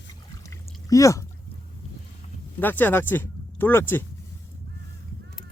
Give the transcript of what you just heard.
이야, 낙지야, 낙지. 돌낙지.